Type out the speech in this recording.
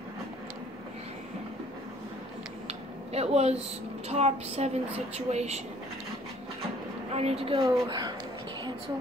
It was top 7 situation. I need to go cancel.